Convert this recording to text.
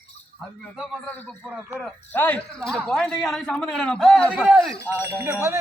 அது மாதிரி தான் பண்றாங்க இப்ப பூரா பேரு. ஏய், இந்த குழந்தைக்கு எனக்கு சம்மந்தம் கிடையாது. ஏய், அது கிடையாது. இந்த குழந்தை.